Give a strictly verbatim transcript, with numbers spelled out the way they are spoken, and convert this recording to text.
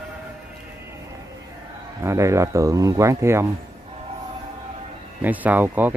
À, đây là tượng Quán Thế Âm. Phía sau có.